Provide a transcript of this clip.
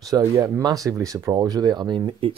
So yeah, massively surprised with it. I mean,